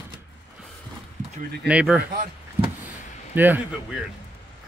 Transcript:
Neighbor. Yeah. That'd be a bit weird.